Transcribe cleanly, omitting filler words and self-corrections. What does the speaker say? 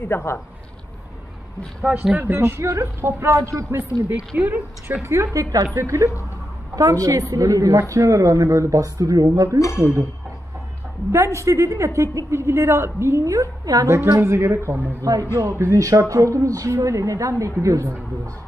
Daha. Taşları döşüyoruz. Toprağın çökmesini bekliyoruz. Çöküyor. Tekrar sökülüp tam şeysini Böyle bir veriyoruz. makineler var hani böyle bastırıyor. Onlar da yok muydu? Ben işte dedim ya, teknik bilgileri bilmiyorum. Yani Beklemenize gerek kalmaz. Hayır, yok. Biz inşaatçı olduğumuz için şöyle neden bekliyoruz? biliyoruz yani biraz.